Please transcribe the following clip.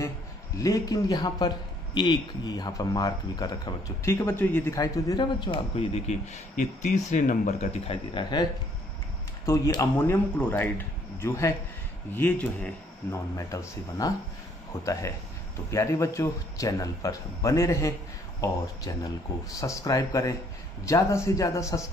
लेकिन यहाँ पर एक ये यहाँ पर मार्क भी कर रखा है बच्चों, ठीक है बच्चों। ये दिखाई तो दे रहा है बच्चों आपको, ये देखिए ये तीसरे नंबर का दिखाई दे रहा है। तो ये अमोनियम क्लोराइड जो है ये जो है नॉन मेटल से बना होता है। तो प्यारे बच्चों चैनल पर बने रहें और चैनल को सब्सक्राइब करें, ज़्यादा से ज़्यादा सब्सक्राइब।